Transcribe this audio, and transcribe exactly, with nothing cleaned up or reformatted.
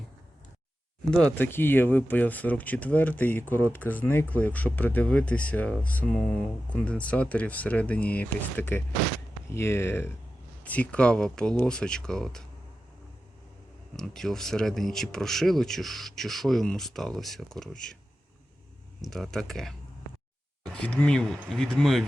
Да, такий я випаяв сорок четвертий, і коротке зникло. Якщо придивитися, в самому конденсаторі всередині якесь таке є цікава полосочка. От. От його всередині чи прошило, чи, чи що йому сталося, коротше. Да, таке. Відмив, відмив.